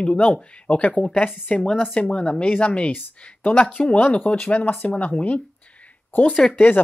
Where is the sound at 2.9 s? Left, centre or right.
Left.